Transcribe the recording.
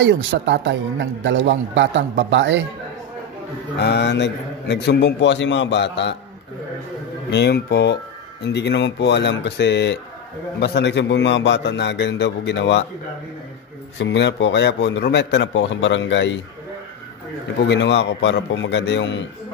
Ayon sa tatay ng dalawang batang babae, Nagsumbong po kasi mga bata. Ngayon po, hindi ko naman po alam kasi basta nagsumbong mga bata na ganun daw po ginawa. Sumbong na po, kaya po rumekta na po ako sa barangay. Yun po ginawa ko para po maganda yung